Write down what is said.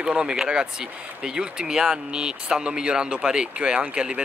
Economiche, ragazzi, negli ultimi anni stanno migliorando parecchio e anche a livello